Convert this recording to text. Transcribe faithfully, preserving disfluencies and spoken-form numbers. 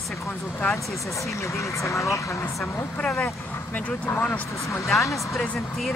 Se konzultacije sa svim jedinicama lokalne samouprave, međutim ono što smo danas prezentirali